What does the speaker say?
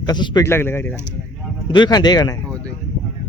कसं स्पीड लागलं गाडीला? दुई खांदे आहे का नाही? हो.